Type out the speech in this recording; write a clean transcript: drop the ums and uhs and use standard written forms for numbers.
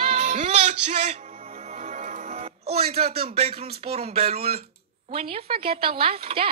Mă, ce? O intrat în Backrooms porumbelul. When you forget the last step.